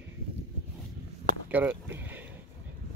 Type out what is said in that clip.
Got it.